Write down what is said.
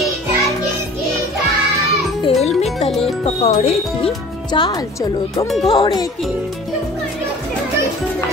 तेल में तले पकौड़े की, चाल चलो तुम घोड़े की।